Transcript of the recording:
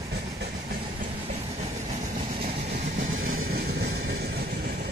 (no speech)